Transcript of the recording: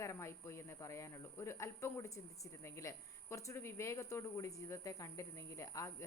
പോയി എന്നേ പറയാനുള്ളൂ. ഒരു അല്പം കൂടി ചിന്തിച്ചിരുന്നെങ്കിൽ, കുറച്ചുകൂടി വിവേകത്തോടു കൂടി ജീവിതത്തെ കണ്ടിരുന്നെങ്കിൽ ആ